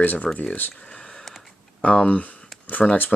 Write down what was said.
Of reviews. For an explanation.